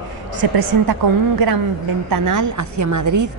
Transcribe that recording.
Se presenta con un gran ventanal hacia Madrid.